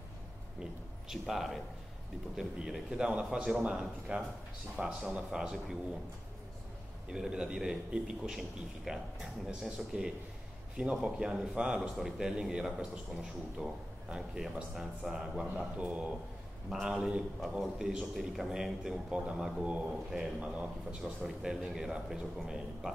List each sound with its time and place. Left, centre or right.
1.0 s a man's voice: centre
7.1 s a man's voice: centre
16.6 s a man's voice: centre
21.0 s a man's voice: centre